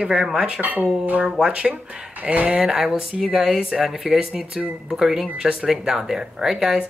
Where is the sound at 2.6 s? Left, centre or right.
Centre.